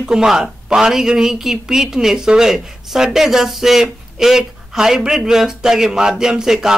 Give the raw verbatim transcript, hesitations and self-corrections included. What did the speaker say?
कुमार पाणिग्रही की पीठ ने सुबह साढ़े दस से एक हाइब्रिड व्यवस्था के माध्यम से काम।